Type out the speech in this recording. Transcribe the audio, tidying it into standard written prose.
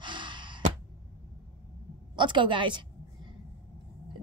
Let's go, guys.